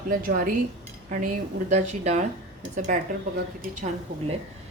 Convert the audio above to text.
आपलं ज्वारी आणि उडदाची डाळ, त्याचं बॅटर बघा किती छान फुगलं आहे.